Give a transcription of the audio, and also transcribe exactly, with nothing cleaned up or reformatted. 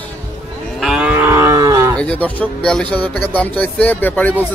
এই যে দর্শক, বিয়াল্লিশ হাজার টাকা দাম চাইছে, ব্যাপারী বলছে।